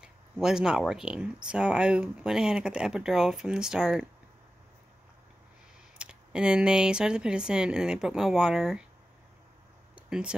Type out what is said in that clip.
Was not working. So I went ahead and got the epidural from the start. And then they started the Pitocin, and then they broke my water. And so